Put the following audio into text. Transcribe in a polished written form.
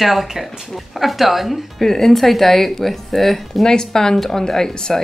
Delicate. What I've done, put it inside out with the nice band on the outside.